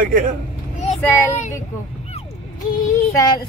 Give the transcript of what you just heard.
Selfie को।